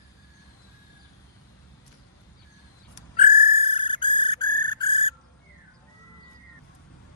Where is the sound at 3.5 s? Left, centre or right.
Centre.